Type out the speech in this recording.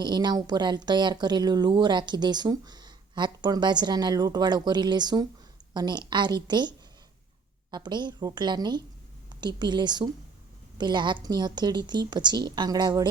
એના ઉપર આ તૈયાર કરેલો લુવો રાખી દઈશું. હાથ પણ બાજરાના લોટવાળો કરી લેશું અને આ રીતે આપણે રોટલાને ટીપી લેશું. પહેલાં હાથની હથેળીથી, પછી આંગળા વડે.